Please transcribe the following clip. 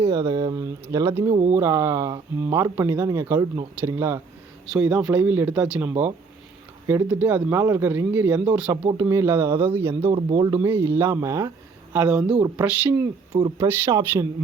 அதை எல்லாத்தையுமே ஒவ்வொரு மார்க் பண்ணி தான் நீங்கள் கழட்டணும், சரிங்களா? ஸோ இதான் ஃப்ளைவீல் எடுத்தாச்சு. நம்ம எடுத்துகிட்டு அது மேலே இருக்கிற ரிங்கர் எந்த ஒரு சப்போர்ட்டுமே இல்லாத, அதாவது எந்த ஒரு போல்டுமே இல்லாமல் அதை வந்து ஒரு ப்ரெஷ் ஆப்ஷன்.